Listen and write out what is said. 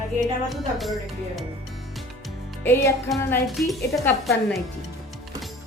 আগে এটা বাদো, তারপরে ওটা ক্লিয়ার হবে। এই একখানা নাইটি, এটা কাপ্তান নাইটি।